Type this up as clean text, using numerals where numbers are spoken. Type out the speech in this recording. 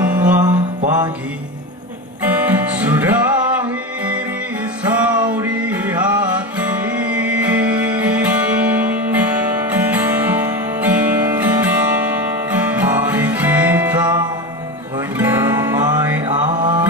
Bangunlah pagi, sudahi risau di hati. Mari kita menyemai.